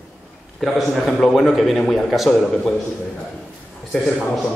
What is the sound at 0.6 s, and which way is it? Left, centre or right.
A man's voice, centre.